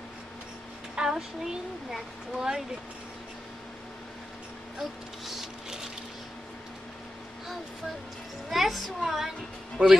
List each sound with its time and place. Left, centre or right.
0.9 s speech: centre
4.7 s a sound: centre
8.5 s a woman's voice: centre
9.8 s a man's voice: right